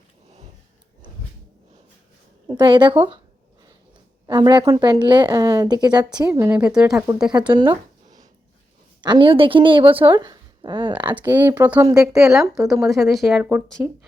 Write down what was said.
তো এই দেখো, আমরা এখন প্যান্ডেলের দিকে যাচ্ছি, মানে ভেতরে ঠাকুর দেখার জন্য। আমিও দেখিনি এবছর, আজকেই প্রথম দেখতে এলাম, তো তোমাদের সাথে শেয়ার করছি।